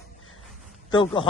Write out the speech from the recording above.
তো।